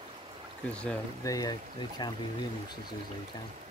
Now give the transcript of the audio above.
Because they can be real nuisances, they can.